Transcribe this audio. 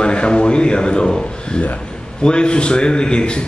Manejamos hoy día, pero puede suceder de que exista.